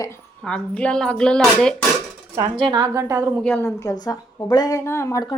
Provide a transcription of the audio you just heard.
ಹಗ್ಲೆಲ್ಲ ಹಗ್ಲೆಲ್ಲ ಅದೇ. ಸಂಜೆ 4 ಗಂಟೆ ಆದರೂ ಮುಗಿಯಲ್ಲ ನನ್ನ ಕೆಲಸ. ಒಬ್ಬಳೇನ ಮಾಡ್ಕೊಂಡು.